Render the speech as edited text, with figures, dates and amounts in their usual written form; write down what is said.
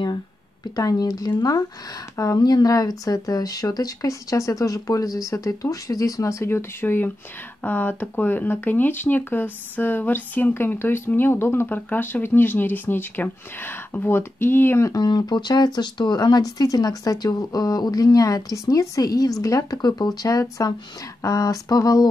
Питание и длина. Мне нравится эта щеточка. Сейчас я тоже пользуюсь этой тушью. Здесь у нас идет еще и такой наконечник с ворсинками. То есть мне удобно прокрашивать нижние реснички. Вот. И получается, что она действительно, кстати, удлиняет ресницы. И взгляд такой получается с поволокой.